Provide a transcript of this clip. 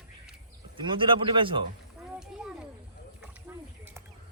তুমি দুটা পুটি পাইছো?